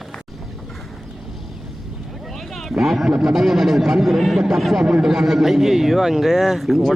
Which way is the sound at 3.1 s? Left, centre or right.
Centre.